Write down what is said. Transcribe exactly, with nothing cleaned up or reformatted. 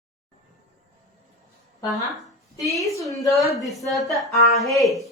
पहा, ती सुंदर दिसत आहे.